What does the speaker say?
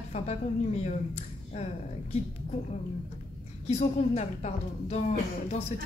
Enfin pas convenus, mais qui sont convenables, pardon, dans ce